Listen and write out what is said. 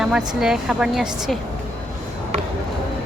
আমার ছেলে খাবার নিয়ে আসছে।